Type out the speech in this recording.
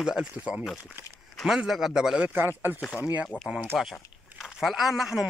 1906، منطقة دبل أويت كانت 1918. فالآن نحن.